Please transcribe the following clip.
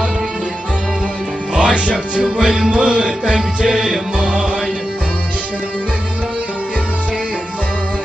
عاشق چھِ ؤلمٕتۍ تَمہِ چے مایہِ۔